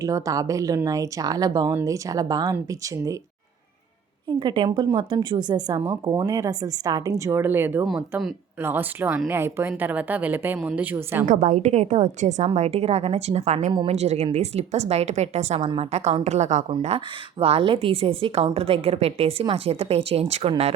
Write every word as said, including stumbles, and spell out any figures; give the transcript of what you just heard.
లో తాబేళ్ళు ఉన్నాయి. చాలా బాగుంది, చాలా బాగా అనిపించింది. ఇంకా టెంపుల్ మొత్తం చూసేసాము. కోనేరు అసలు స్టార్టింగ్ చూడలేదు, మొత్తం లాస్ట్లో అన్నీ అయిపోయిన తర్వాత వెళ్ళిపోయే ముందు చూసాము. ఇంకా బయటికి అయితే వచ్చేసాం. బయటికి రాగానే చిన్న ఫన్నీ మూమెంట్ జరిగింది. స్లిప్పర్స్ బయట పెట్టేసాం అనమాట, కౌంటర్లో కాకుండా వాళ్ళే తీసేసి కౌంటర్ దగ్గర పెట్టేసి మా చేత పే చేయించుకున్నారు.